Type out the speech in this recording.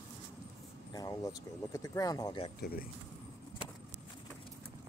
Now let's go look at the groundhog activity.